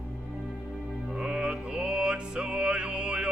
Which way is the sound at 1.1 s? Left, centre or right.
Centre.